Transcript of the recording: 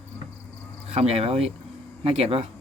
คำใหญ่ไหมวะพี่ น่าเกลียดป่ะ?